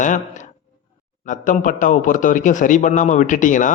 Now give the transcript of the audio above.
நத்தம் பட்டாவை பொறுத்த வரைக்கும் சரி பண்ணாமல் விட்டுட்டீங்கன்னா.